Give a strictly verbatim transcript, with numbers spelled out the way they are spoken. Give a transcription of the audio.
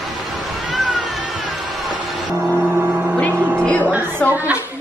What did he do? I'm so confused.